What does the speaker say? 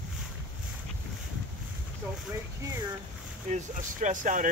So right here is a stressed out